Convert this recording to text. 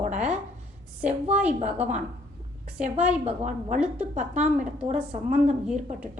செவ்வாய் பகவான் வலுத்து 10ஆம் இடத்தோட சம்பந்தம் ஏற்பட்டுட்டா.